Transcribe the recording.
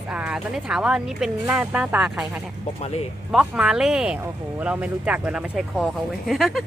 ตอนนี้ถามว่านี่เป็นหน้าตาใครคะเนี่ย บ๊อบมาเล่ บ็อกมาเล่โอ้โห เราไม่รู้จักเลยเราไม่ใช่คอเขาเว้ย